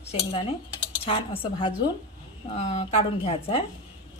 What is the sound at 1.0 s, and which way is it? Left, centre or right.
Speech, left.